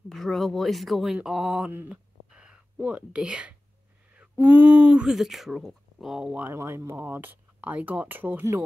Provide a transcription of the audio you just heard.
Bro, what is going on? What the? Ooh, the troll. Oh, why am I mod? I got troll. No,